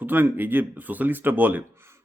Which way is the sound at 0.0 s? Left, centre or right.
Right.